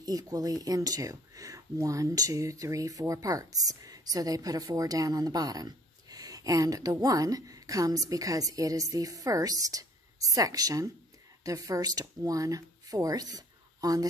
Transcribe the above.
equally into 1, 2, 3, 4 parts. So they put a 4 down on the bottom. And the 1 comes because it is the first section, the first 1/4 on the